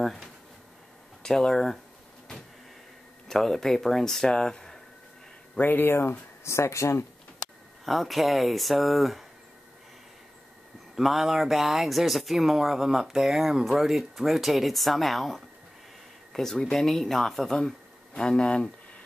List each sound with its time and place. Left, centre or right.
0.0 s a sound: centre
1.2 s speech: centre
3.3 s speech: centre
5.6 s speech: left
6.4 s speech: left
7.8 s speech: centre
11.0 s speech: centre